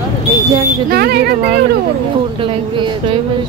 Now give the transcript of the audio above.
যাক, যদি ভিডিওটা ভালো লেগে থাকে লাইক, সাবস্ক্রাইব।